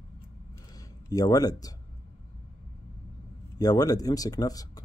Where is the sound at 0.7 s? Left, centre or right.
Centre.